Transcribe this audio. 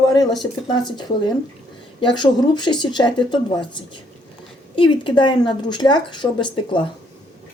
Варилася 15 хвилин. Якщо грубше січете, то 20. І відкидаємо на друшляк, щоб стекла.